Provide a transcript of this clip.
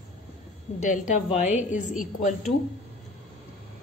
Delta y is equal to